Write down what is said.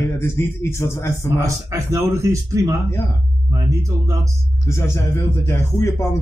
Het is niet iets wat we even Maar als het echt nodig is, prima. Ja. Maar niet omdat... Dus als jij wilt dat jij een goede pan.